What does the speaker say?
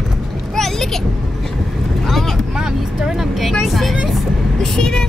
Bro, look it. Oh, Mom, he's throwing up gang Bro, you see signs. this? You see this?